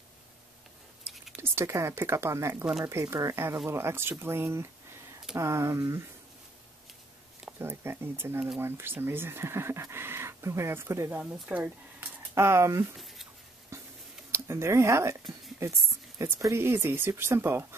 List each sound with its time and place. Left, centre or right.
1.4 s speech: right
7.5 s speech: right
11.1 s speech: centre
11.4 s a sound: right
12.4 s speech: right
12.9 s a sound: centre
13.7 s a sound: right
14.3 s speech: right
16.2 s speech: right